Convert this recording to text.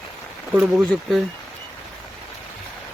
खोड बघू शकतोय.